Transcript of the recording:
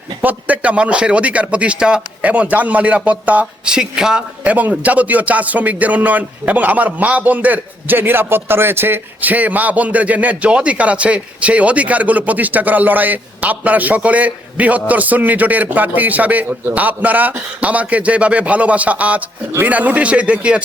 প্রত্যেকটা মানুষের অধিকার প্রতিষ্ঠা এবং জানমাল নিরাপত্তা, শিক্ষা এবং যাবতীয় চা শ্রমিকদের উন্নয়ন এবং আমার মা বোনদের যে নিরাপত্তা রয়েছে, সেই মা বোনদের যে ন্যায্য অধিকার আছে, সেই অধিকারগুলো প্রতিষ্ঠা করার লড়াইয়ে আপনারা সকলে বৃহত্তর সুন্নি জোটের প্রার্থী হিসাবে আপনারা আমাকে যেভাবে ভালোবাসা আজ বিনা নোটিশে দেখিয়েছেন।